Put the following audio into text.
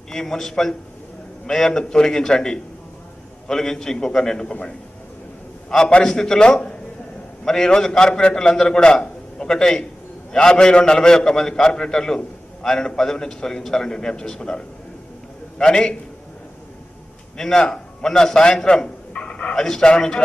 ఈ మున్సిపల్ మేయర్ను తొలగించండి, తొలగించి ఇంకొకరిని ఎన్నుకోమని. ఆ పరిస్థితుల్లో మరి ఈరోజు కార్పొరేటర్లు అందరూ కూడా ఒకటై 50లో 41 మంది కార్పొరేటర్లు ఆయనను పదవి నుంచి తొలగించాలని నిర్ణయం చేసుకున్నారు. కానీ మొన్న సాయంత్రం అధిష్టానం నుంచి.